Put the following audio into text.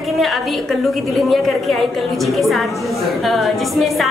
कि मैं अभी कल्लू की दुल्हनिया करके आई कल्लू जी के साथ, जिसमें।